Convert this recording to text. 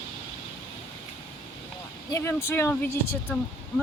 Nie wiem, czy ją widzicie, tą.